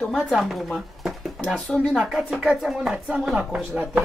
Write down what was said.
Tomate ya mbuma nasombi na katikati yango, natia yango na congélateur.